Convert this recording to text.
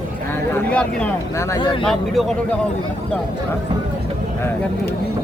ইয়ার কি না? না, না, ইয়ার না, ভিডিও কত টাকা হবে? হ্যাঁ।